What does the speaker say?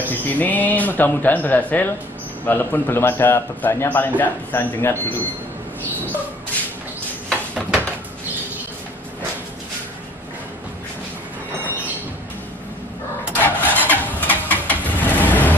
Di sini mudah-mudahan berhasil, walaupun belum ada bebannya, paling tidak bisa jengat dulu.